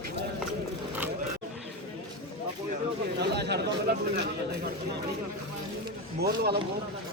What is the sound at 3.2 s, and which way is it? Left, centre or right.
A man's voice, right.